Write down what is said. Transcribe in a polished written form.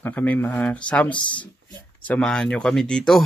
Na kami mga Sams. Samahan nyo kami dito.